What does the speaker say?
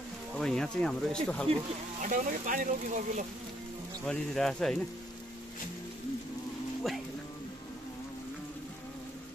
अब यहाँ चाहिँ हाम्रो यस्तो खालको बनिरहेको छ होइन।